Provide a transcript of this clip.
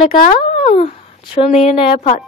Look, oh, trim the AirPod.